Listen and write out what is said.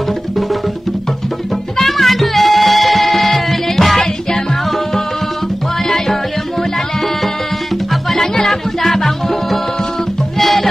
(no speech)